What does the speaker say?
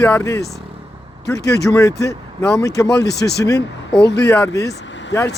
Yerdeyiz. Türkiye Cumhuriyeti Namık Kemal Lisesi'nin olduğu yerdeyiz.